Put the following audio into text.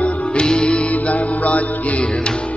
Be them right here.